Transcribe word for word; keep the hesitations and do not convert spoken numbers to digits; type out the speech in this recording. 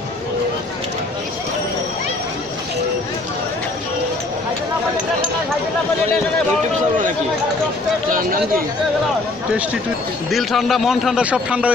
Tasty, দিল ঠান্ডা, মন ঠান্ডা, সব ঠান্ডা।